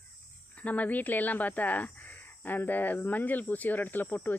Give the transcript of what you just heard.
நம்ம வீட்டில் எல்லாம் பார்த்தா அந்த மஞ்சள் பூசி ஒரு இடத்துல பொட்டு.